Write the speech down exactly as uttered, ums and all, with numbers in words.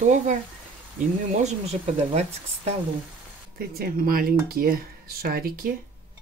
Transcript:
Готово. И мы можем уже подавать к столу. Вот эти маленькие шарики.